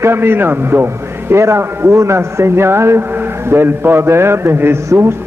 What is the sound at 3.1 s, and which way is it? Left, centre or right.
A man's voice, right.